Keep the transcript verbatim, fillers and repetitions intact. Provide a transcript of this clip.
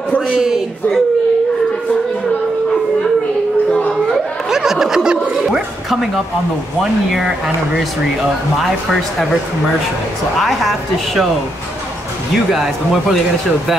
We're coming up on the one year anniversary of my first ever commercial. So I have to show you guys, but more importantly, I gotta show them.